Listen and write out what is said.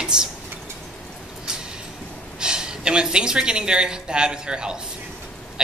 And when things were getting very bad with her health, I